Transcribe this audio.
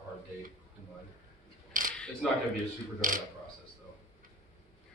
Hard date in mind. It's not gonna be a super drawn out process though.